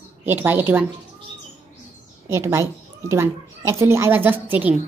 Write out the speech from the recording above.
8 by 81, 8 by 81. Actually, I was just checking.